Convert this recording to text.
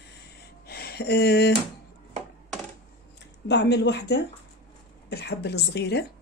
بعمل وحدة بالحبة الصغيرة.